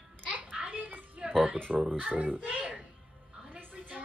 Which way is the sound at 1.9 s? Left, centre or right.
Right.